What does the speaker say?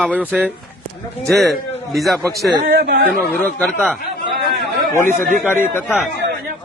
આવ્યો છે, જે બીજા પક્ષે તેનો વિરોધ કરતા પોલીસ અધિકારી તથા